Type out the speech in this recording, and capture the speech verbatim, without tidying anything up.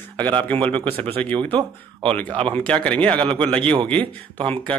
अगर आपके मोबाइल में कोई सर्विस लगी होगी तो और अब हम क्या करेंगे, अगर कोई लगी होगी तो हम क्या।